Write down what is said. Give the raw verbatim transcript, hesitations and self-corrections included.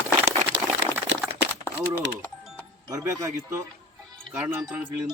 ಅವರು ಬರಬೇಕಾಗಿತ್ತು, ಕಾರಣಾಂತರಗಳಿಂದ.